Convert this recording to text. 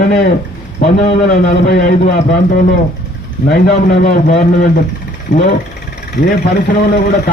1945 ఆ ప్రాంతంలో నైజాం నవాబ్ గవర్నమెంట్ లో ఏ పరిశ్రమలో కూడా.